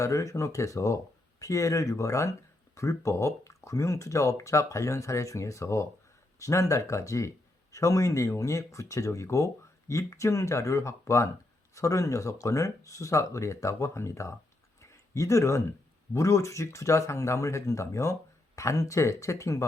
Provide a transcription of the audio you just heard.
현혹해서 피해를 유발한 불법 금융투자업자 관련 사례 중에서 지난달까지 혐의 내용이 구체적이고 입증 자료를 확보한 36건을 수사 의뢰했다고 합니다. 이들은 무료 주식 투자 상담을 해준다며 단체 채팅방